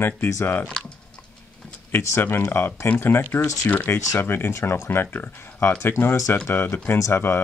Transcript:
Connect these H7 pin connectors to your H7 internal connector. Take notice that the pins have a